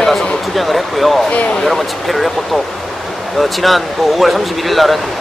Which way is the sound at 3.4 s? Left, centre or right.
Centre.